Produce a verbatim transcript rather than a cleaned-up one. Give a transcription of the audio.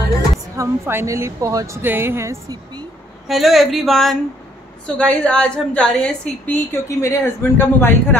हम फाइनली पहुंच गए हैं C P. Hello everyone, so guys आज हम जा रहे हैं सीपी क्योंकि मेरे हस्बैंड का मोबाइल खराब।